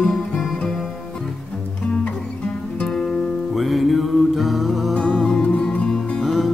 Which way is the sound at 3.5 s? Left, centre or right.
Centre.